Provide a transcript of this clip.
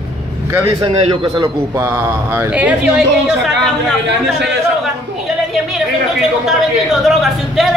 ¿Qué dicen ellos que se le ocupa a él? Ellos sacan una funda de droga. Y yo le dije, mire, ese entonces no está vendiendo droga. Si ustedes